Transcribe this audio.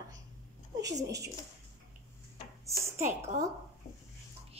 No i się zmieścił. Z tego.